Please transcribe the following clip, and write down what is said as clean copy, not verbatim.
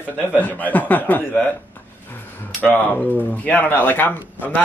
With no Vegemite on it. I'll do that. Yeah, I don't know. Like I'm not.